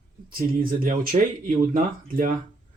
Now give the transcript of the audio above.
Ці лінзи для очей і одна для